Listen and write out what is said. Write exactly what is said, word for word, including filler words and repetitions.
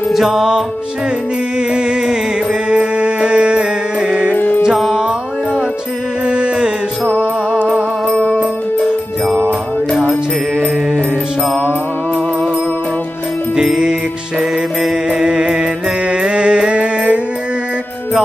যাক সে নিবে, যায় আছে সব, যায় আছে সব, দিক সে মেলে।